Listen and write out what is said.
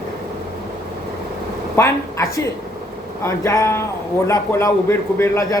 पण असे ज्या ओला कोला उबेर कुबेरला ज्या.